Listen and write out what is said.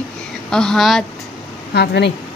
और हाथ। हाथ में नहीं।